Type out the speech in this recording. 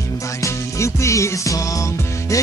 Mbari kwisonga.